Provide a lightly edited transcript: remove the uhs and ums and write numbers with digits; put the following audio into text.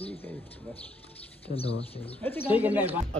چلو، صحیح۔ ٹھیک ہے، مہربانی۔